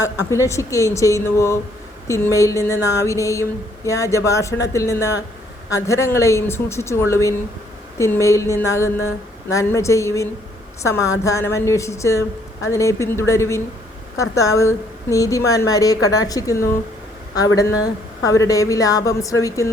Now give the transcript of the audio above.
അഭിലഷിക്കുകയും ചെയ്യുന്നുവോ? തിന്മയിൽ നിന്ന് നാവിനെയും വ്യാജഭാഷണത്തിൽ നിന്ന് അധരങ്ങളെയും സൂക്ഷിച്ചുകൊള്ളുവിൻ. തിന്മയിൽ നിന്നകന്ന് നന്മ ചെയ്യുവിൻ. സമാധാനം അന്വേഷിച്ച് അതിനെ പിന്തുടരുവിൻ. കർത്താവ് നീതിമാന്മാരെ കടാക്ഷിക്കുന്നു, അവിടുന്ന് അവരുടെ വിലാപം ശ്രവിക്കുന്നു.